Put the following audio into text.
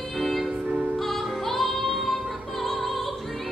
A horrible dream.